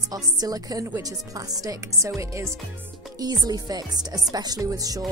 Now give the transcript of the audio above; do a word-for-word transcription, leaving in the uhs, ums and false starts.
Are silicone, which is plastic, so it is easily fixed, especially with short.